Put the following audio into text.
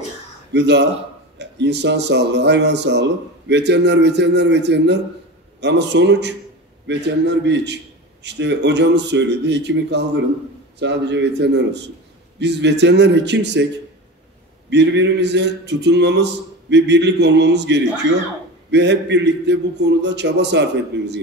Gıda, insan sağlığı, hayvan sağlığı, veteriner, veteriner, veteriner ama sonuç veteriner bir hiç. İşte hocamız söyledi, hekimi kaldırın, sadece veteriner olsun. Biz veteriner hekimsek birbirimize tutunmamız ve birlik olmamız gerekiyor ve hep birlikte bu konuda çaba sarf etmemiz gerekiyor.